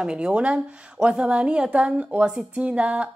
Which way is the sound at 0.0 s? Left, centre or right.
Centre.